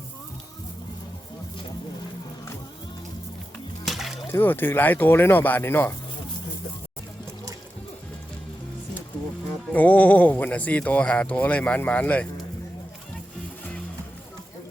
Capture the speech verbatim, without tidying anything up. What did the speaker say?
ถือว่าถือหลายตัวเลยเนาะบาทนี้เนาะ สี่ตัวห้าตัว โอ้พุ่นน่ะสี่ตัวหาตัวเลยหมานๆเลย